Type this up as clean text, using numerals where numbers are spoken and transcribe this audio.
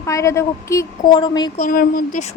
বাইরে দেখো কি গরম, এই গরমের মধ্যে।